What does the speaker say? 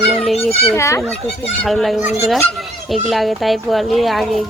লেগে পড়েছে, আমাকে খুব ভালো লাগে বন্ধুরা এগুলো। আগে তাই বলি আগে।